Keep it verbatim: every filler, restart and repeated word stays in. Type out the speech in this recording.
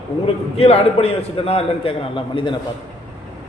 உங்களுக்கு கீழே அடிப்படையை வச்சுட்டேனா இல்லைன்னு கேட்குறான் அல்லாஹ் மனிதனை பார்த்து.